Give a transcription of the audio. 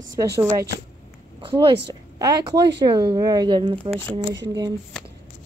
Special Raichu. Cloyster. Alright, Cloyster was very good in the first generation game.